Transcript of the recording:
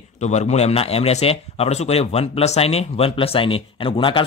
તો વર્ગમૂળ એમના એમ રહેશે. આપણે શું કરીએ? One plus sine A, one plus sine A, એનો ગુણાકાર.